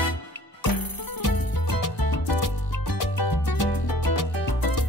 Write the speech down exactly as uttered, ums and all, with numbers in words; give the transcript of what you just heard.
(no speech)